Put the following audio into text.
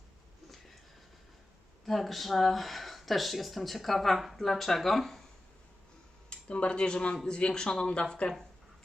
Także też jestem ciekawa dlaczego. Tym bardziej, że mam zwiększoną dawkę.